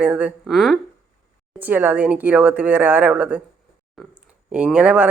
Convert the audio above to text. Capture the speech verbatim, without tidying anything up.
പറയുന്നത്? ചേച്ചിയല്ലാതെ എനിക്ക് ഈ ലോകത്ത് വേറെ ആരാ ഉള്ളത്? ഇങ്ങനെ.